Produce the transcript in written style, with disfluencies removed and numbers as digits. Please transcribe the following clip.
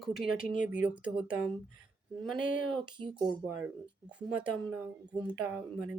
খুঁটিনাটি নিয়ে বিরক্ত হতাম। মানে কী করবো আর, ঘুমাতাম না, ঘুমটা মানে।